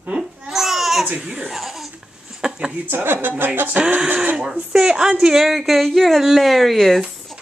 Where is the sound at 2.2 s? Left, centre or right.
Centre.